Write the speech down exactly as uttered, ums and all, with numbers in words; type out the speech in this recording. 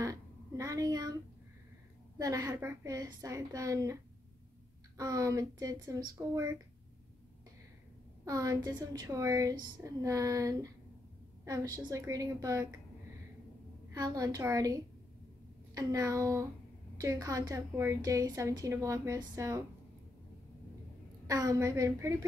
At nine A M Then I had breakfast. I then um, did some schoolwork, um, did some chores, and then I was just like reading a book, had lunch already, and now doing content for day seventeen of Vlogmas. So um, I've been pretty